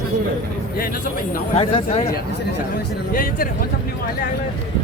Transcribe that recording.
ಏ, ಇನ್ನೊಂದ್ ಸ್ವಲ್ಪ ನಾವು. ಒಂದ್ ಸ್ವಲ್ಪ ನೀವು ಅಲ್ಲೇ ಆಗಲೇ.